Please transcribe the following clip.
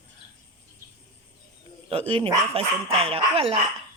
ตัวอื่นนี่ไม่ค่อยสนใจแล้วอ้วนละ